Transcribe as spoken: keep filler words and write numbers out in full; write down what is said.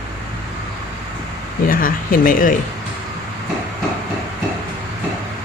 นี่นะคะ เห็นไหมเอ่ย